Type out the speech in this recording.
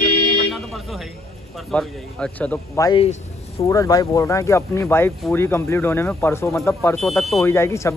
बनना तो परसों है ही, परसों हो जाएगी। अच्छा तो भाई सूरज भाई बोल रहे हैं कि अपनी बाइक पूरी कंप्लीट होने में परसों, मतलब परसों तक तो हो ही जाएगी।